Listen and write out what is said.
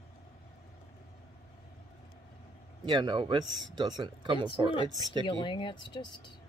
Yeah, no, this doesn't come apart. It's sticky. Peeling. It's just...